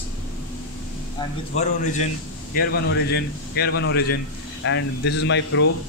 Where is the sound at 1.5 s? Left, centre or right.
Centre.